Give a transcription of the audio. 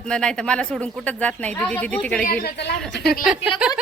नाही तर मला सोडून कुठंच जात नाही. दीदी, दीदी तिकडे गेली.